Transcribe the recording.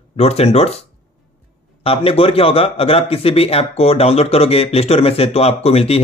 Dots and dots. आपने गौर किया होगा, अगर आप किसी भी ऐप को डाउनलोड करोगे प्ले स्टोर में से तो आपको मिलती